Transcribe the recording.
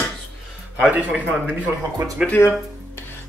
Halte ich euch mal, nehme ich euch mal kurz mit hier.